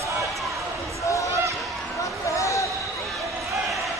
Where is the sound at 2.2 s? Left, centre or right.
Left.